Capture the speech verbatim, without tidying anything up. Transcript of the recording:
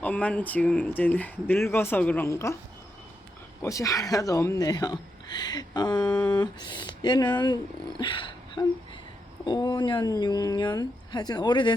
엄마는 지금 이제 늙어서 그런가? 꽃이 하나도 없네요. 어, 얘는 한 오 년, 육 년 하여튼 오래됐.